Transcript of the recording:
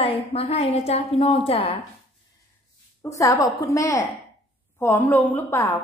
มาให้นะจ๊ะพี่น้องจ๋า ลูกสาวบอกคุณแม่ ผอมลงหรือเปล่า